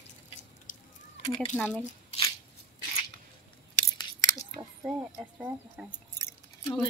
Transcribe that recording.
Hingke namil. Aste aste, aste.